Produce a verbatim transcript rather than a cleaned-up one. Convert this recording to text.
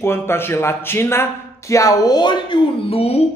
Quanto a gelatina, que a olho nu.